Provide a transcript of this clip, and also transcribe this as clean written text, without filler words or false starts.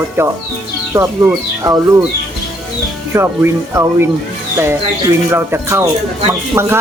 เจาะชอบรูดเอารูด ชอบวินเอาวิน แต่วินเราจะเข้าบางครั้ง